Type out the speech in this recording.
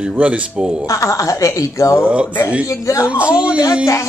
She really spoiled. There you go. Yep, there you go. Oh, that's a